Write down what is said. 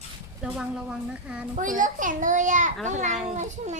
ระวังระวังนะคะน้อง อุ้ย เฟิร์ส เลือกแขนเลยอ่ะ อ่ะไม่เป็นไร ต้องล้างเลยใช่ไหม